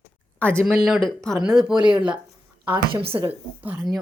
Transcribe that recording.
അജ്മലിനോട് പറഞ്ഞതുപോലെയുള്ള ആശംസകൾ പറഞ്ഞു.